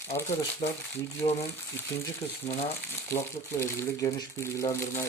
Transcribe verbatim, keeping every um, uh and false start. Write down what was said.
Arkadaşlar, videonun ikinci kısmına kulaklıkla ilgili geniş bilgilendirme.